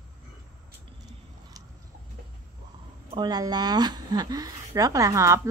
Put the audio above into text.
Ô la la, rất là hợp.